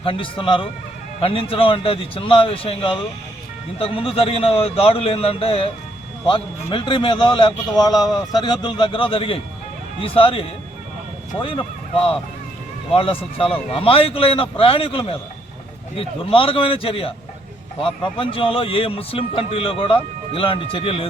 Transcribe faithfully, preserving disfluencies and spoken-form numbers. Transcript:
ఖండిస్తున్నారు. ఖండించడం అంటే అది చిన్న విషయం కాదు. ఇంతకుముందు జరిగిన దాడులు ఏంటంటే పాక్ మిలిటరీ మీద లేకపోతే వాళ్ళ సరిహద్దుల దగ్గర జరిగాయి. ఈసారి పోయిన పా- వాళ్ళు అసలు చాలా అమాయకులైన ప్రయాణికుల మీద ఇది దుర్మార్గమైన చర్య. ప్రపంచంలో ఏ ముస్లిం కంట్రీలో కూడా ఇలాంటి చర్య లేదు.